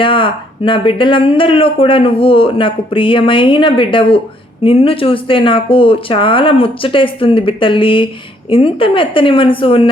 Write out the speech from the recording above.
నా బిడ్డలందరిలో కూడా నువ్వు నాకు ప్రియమైన బిడ్డవు. నిన్ను చూస్తే నాకు చాలా ముచ్చటేస్తుంది తల్లి. ఇంత మెత్తని మనసు ఉన్న.